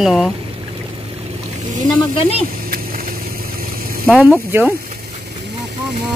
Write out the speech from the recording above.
No. Hindi na magani. Mahumok, Jong?